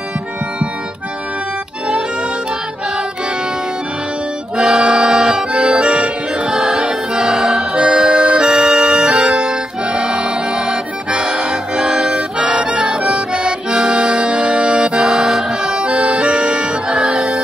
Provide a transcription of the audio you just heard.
(no speech)